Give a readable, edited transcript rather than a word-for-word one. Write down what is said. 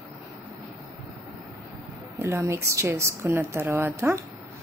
ఇలా మిక్స్ చేసుకున్న తర్వాత